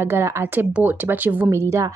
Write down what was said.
Ate bo tebakivumirira.